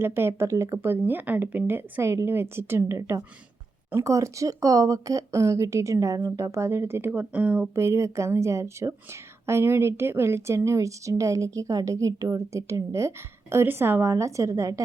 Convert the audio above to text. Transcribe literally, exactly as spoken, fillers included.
പേപ്പറിലൊക്കെ പൊതിഞ്ഞ് അടുപ്പിന്റെ സൈഡിൽ വെച്ചിട്ടുണ്ട് കേട്ടോ. കുറച്ച് കോവക്ക കിട്ടിയിട്ടുണ്ടായിരുന്നു കേട്ടോ. അപ്പോൾ അതെടുത്തിട്ട് ഉപ്പേരി വെക്കാമെന്ന് വിചാരിച്ചു. അതിന് വേണ്ടിയിട്ട് വെളിച്ചെണ്ണ ഒഴിച്ചിട്ടുണ്ട്. അതിലേക്ക് കടുക് ഇട്ട് കൊടുത്തിട്ടുണ്ട്. ഒരു സവാള ചെറുതായിട്ട്.